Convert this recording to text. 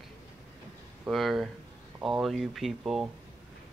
For all you people.